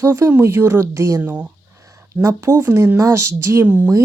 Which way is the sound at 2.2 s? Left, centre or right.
Right.